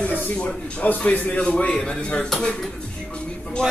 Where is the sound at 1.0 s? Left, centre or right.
Left.